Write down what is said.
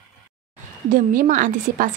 Demi mengantisipasi